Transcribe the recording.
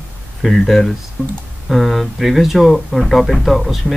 Filters. Previous जो topic था उसमें।